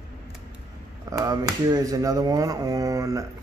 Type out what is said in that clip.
Here is another one on